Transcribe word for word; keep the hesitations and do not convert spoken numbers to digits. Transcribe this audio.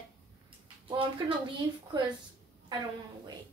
Well, I'm gonna leave because I don't want to wait.